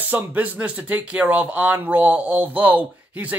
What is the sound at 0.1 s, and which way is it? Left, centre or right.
Speech, centre.